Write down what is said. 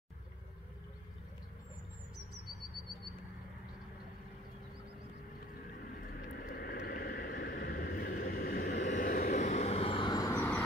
(no speech)